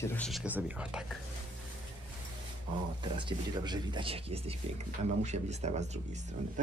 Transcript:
Troszeczkę sobie, o tak. O, teraz cię będzie dobrze widać, jaki jesteś piękny. A mamusia będzie stała z drugiej strony, tak?